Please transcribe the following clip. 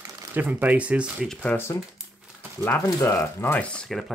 Different bases each person. Lavender, nice. Get to play.